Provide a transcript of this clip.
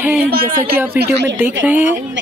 है, जैसा कि आप वीडियो में देख रहे हैं।